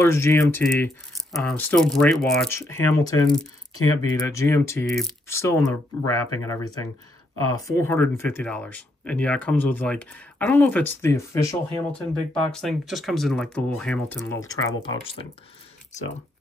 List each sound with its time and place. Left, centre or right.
0.0 s speech: centre